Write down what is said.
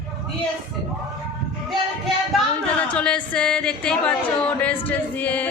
দাদা চলে এসছে, দেখতেই পাচ্ছ ড্রেস ট্রেস দিয়ে।